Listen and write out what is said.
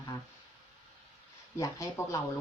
นะคะ อยากให้พวกเรา